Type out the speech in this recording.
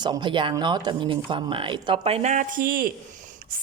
สองพยางค์เนาะแต่มีหนึ่งความหมาย ต่อไปหน้าที่